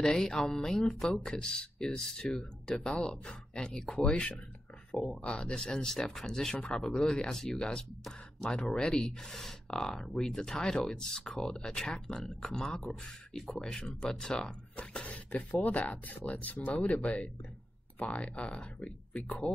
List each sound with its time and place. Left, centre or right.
0.0 s speech: centre
4.9 s speech: centre
5.2 s speech: centre